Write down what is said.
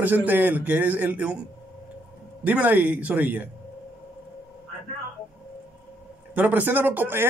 Presente él, que es el. Dímelo ahí, Zorrilla. Pero preséntalo.